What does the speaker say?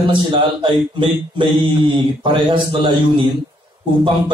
International ay may parehas na layunin upang